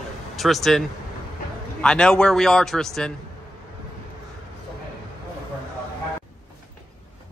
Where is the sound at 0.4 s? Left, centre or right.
Centre.